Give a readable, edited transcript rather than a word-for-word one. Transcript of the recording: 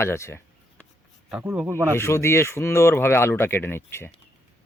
আছে। ঠাকুর বাকুর বানাতে হেসু দিয়ে সুন্দরভাবে আলুটা কেটে নিচ্ছে।